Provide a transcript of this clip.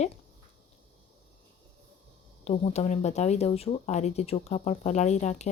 તો હું તમને બતાવી દઉં છું, આ રીતે ચોખા પણ પલાળી રાખ્યા.